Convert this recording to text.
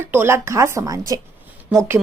તોલા ઘા સમાન છે. મુખ્ય.